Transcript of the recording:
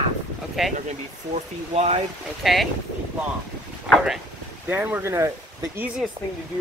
Okay. They're going to be 4 feet wide, 8 feet long. All right. Then the easiest thing to do.